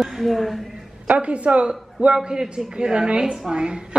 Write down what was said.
Yeah. Okay, so we're okay to take her then, right? That's fine.